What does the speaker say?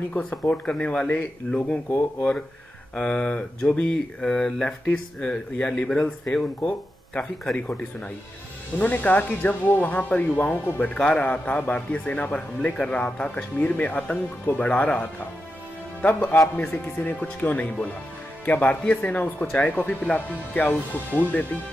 को सपोर्ट करने वाले लोगों को और जो भी लेफ्टिस्ट या लिबरल्स थे उनको काफ़ी खरी खोटी सुनाई। उन्होंने कहा कि जब वो वहाँ पर युवाओं को भटका रहा था, भारतीय सेना पर हमले कर रहा था, कश्मीर में आतंक को बढ़ा रहा था, तब आप में से किसी ने कुछ क्यों नहीं बोला? क्या भारतीय सेना उसको चाय कॉफ़ी पिलाती? क्या उसको फूल देती?